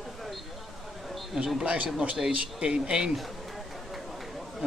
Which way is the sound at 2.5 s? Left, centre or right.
Right.